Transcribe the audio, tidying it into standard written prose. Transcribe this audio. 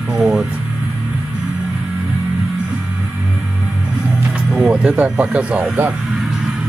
Вот. Вот, это я показал, да.